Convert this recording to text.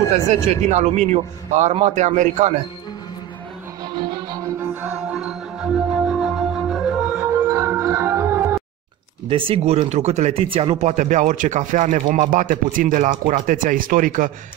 10 din aluminiu a armatei americane. Desigur, întrucât Letiția nu poate bea orice cafea, ne vom abate puțin de la acuratețea istorică.